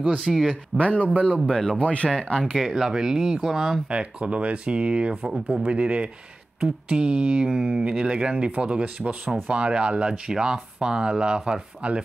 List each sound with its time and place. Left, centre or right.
0.2 s speech: centre
0.7 s speech: left
1.5 s speech: centre
1.8 s speech: left
2.5 s speech: centre
3.9 s speech: right